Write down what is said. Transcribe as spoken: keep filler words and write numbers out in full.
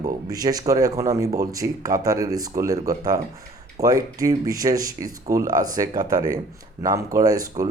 বিশেষ করে এখন আমি বলছি কাতারের স্কুলের কথা। কয়েকটি বিশেষ স্কুল আছে কাতারে, নামকরা স্কুল।